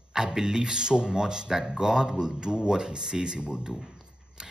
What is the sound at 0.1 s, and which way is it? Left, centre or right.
Speech, right.